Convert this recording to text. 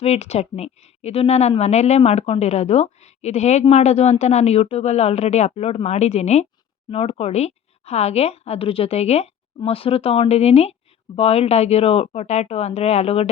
Sweet chutney. ಇದನ್ನು ನಾನು ಮನೆಯಲ್ಲೇ ಮಾಡ್ಕೊಂಡಿರೋದು. ಇದು ಹೇಗೆ ಮಾಡೋದು ಅಂತ ನಾನು ಯೂಟ್ಯೂಬಲ್ಲಿ ಆಲ್ರೆಡಿ ಅಪ್ಲೋಡ್ ಮಾಡಿದ್ದೀನಿ, ನೋಡ್ಕೊಳ್ಳಿ. ಹಾಗೆ ಅದ್ರ ಜೊತೆಗೆ ಮೊಸರು ತೊಗೊಂಡಿದ್ದೀನಿ, ಬಾಯ್ಲ್ಡ್ ಆಗಿರೋ ಪೊಟ್ಯಾಟೊ ಅಂದರೆ ಆಲೂಗಡ್ಡೆ.